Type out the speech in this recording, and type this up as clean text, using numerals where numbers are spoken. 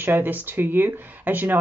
Show this to you. As you know,